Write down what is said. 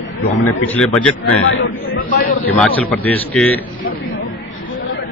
जो हमने पिछले बजट में हिमाचल प्रदेश के।